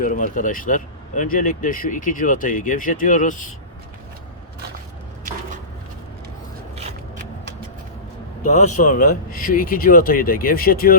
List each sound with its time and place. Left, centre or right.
0.0 s speech: left
8.4 s speech: left